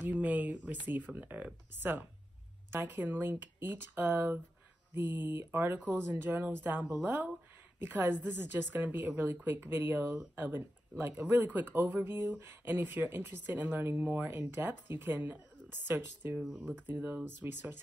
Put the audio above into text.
You may receive from the herb. So I can link each of the articles and journals down below, because this is just going to be a really quick video of a really quick overview. And if you're interested in learning more in depth, you can look through those resources.